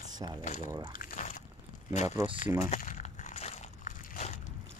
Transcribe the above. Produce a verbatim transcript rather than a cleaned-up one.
Allora, nella prossima.